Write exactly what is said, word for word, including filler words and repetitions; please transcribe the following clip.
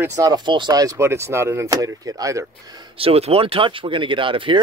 It's not a full size, but it's not an inflator kit either. So with one touch, we're gonna get out of here.